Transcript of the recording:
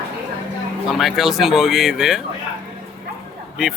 మనం ఎక్కాల్సిన భోగి ఇది. బి.